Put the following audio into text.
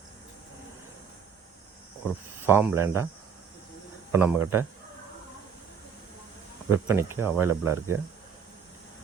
ஒரு ஃபார்ம் லேண்டாக இப்போ நம்மக்கிட்ட விற்பனைக்கு அவைலபிளாக இருக்குது.